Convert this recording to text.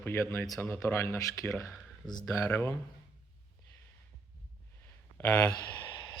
Поєднується натуральна шкіра з деревом.